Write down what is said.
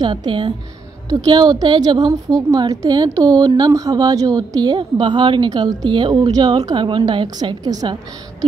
जाते हैं। तो क्या होता है, जब हम फूंक मारते हैं तो नम हवा जो होती है बाहर निकलती है ऊर्जा और कार्बन डाइऑक्साइड के साथ। तो।